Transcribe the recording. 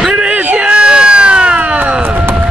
It is, yeah!